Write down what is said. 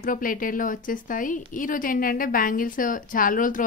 ప్లేటెడ్లో వచ్చేస్తాయి. ఈ రోజు ఏంటంటే బ్యాంగిల్స్ చాలా రోజుల.